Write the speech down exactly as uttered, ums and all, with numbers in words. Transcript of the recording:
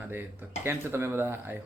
મહાદેવ. તો કેમ છો તમે બધા? આઈ.